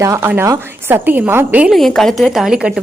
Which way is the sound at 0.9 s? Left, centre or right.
Right.